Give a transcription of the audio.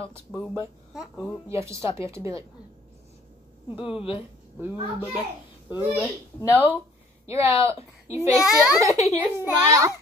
Booba. Boob. You have to stop. You have to be like, booba, booba, booba. No, you're out. You face it. Your smile.